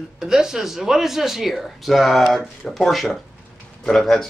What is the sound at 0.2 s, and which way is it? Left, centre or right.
A man's voice, centre.